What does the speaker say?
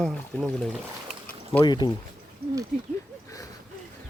ತಿನ್ನೋಂಗಿಲ್ಲ ಇದು. No eating.